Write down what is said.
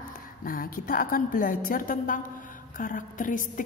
Nah, kita akan belajar tentang karakteristik.